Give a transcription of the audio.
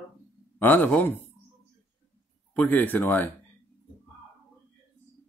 Anda, vamos. Por que você não vai?